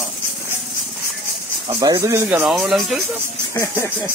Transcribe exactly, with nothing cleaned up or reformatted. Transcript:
আর বাইরে তো গেলেন কেন? আমার বললাম আমি চলে যেতাম।